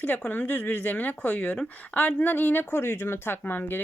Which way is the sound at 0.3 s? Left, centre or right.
Left.